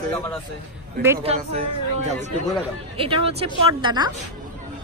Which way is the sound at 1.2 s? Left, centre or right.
Centre.